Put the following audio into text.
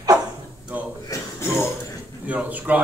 No, so, you know,